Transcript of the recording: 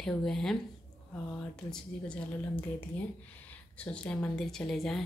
हुए हैं और तुलसी जी को जल हम दे दिए, सोच रहे हैं मंदिर चले जाएं।